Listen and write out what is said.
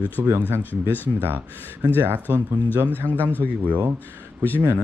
유튜브 영상 준비했습니다. 현재 아트원 본점 상담석이고요. 보시면은.